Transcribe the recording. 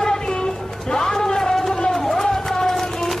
రానున్న రోజుల్లో మూడో స్థానానికి.